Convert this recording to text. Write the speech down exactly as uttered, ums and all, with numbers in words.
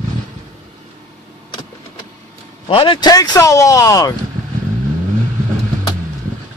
Why'd it take so long?